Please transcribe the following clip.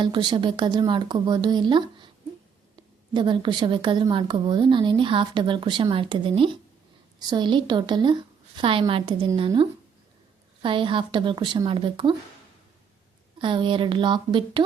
Crochet ಬೇಕಾದರೂ ಮಾಡ್ಕೋಬೋದು, ಇಲ್ಲ ಡಬಲ್ ಕ್ರೋಶ ಬೇಕಾದರೂ ಮಾಡ್ಕೋಬೋದು. ನಾನಿಲ್ಲಿ half double crochet ಮಾಡ್ತಿದ್ದೀನಿ. ಸೊ ಇಲ್ಲಿ ಟೋಟಲ್ 5 ಮಾಡ್ತಿದ್ದೀನಿ ನಾನು. 5 half double crochet ಮಾಡಬೇಕು. ಎರಡು ಲಾಕ್ ಬಿಟ್ಟು.